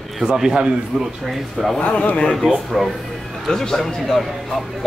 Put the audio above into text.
Because I'll be having these little trains, but I want to put a GoPro. I don't know, man. Those are $17 a pop.